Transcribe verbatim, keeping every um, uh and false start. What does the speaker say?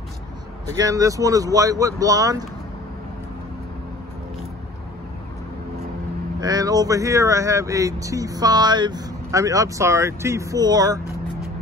Again, this one is white with blonde. And over here I have a T five, I mean, I'm sorry, T four.